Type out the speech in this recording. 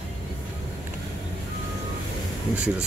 You see the